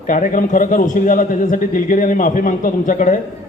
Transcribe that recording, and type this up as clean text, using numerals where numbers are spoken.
कार्यक्रम खरोखर उशीर झाला, त्याच्यासाठी दिलगिरी आणि माफी मागतो तुमच्याकडे.